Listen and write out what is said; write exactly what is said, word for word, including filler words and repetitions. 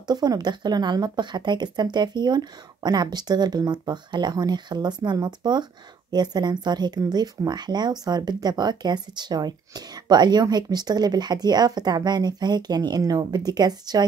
بقطفهم وبدخلهم على المطبخ حتى هيك استمتع فيهم وأنا عم بشتغل بالمطبخ. هلا هون هيك خلصنا المطبخ، ويا سلام صار هيك نظيف وما احلاه، وصار بدها بقى كاسة شاي. بقى اليوم هيك مشتغلة بالحديقة فتعبانة، فهيك يعني انه بدي كاسة شاي.